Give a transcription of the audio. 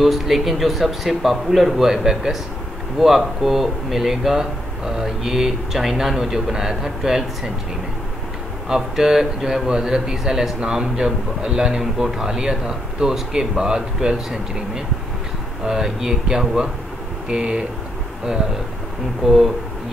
लेकिन जो सबसे पॉपुलर हुआ एबेकस वो आपको मिलेगा ये चाइना ने जो बनाया था 12th century में। आफ्टर जो है वो हज़रत ईसा अलैहिस्सलाम जब अल्लाह ने उनको उठा लिया था तो उसके बाद 12th century में ये क्या हुआ कि उनको।